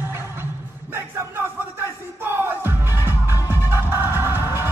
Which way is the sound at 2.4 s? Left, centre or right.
Right.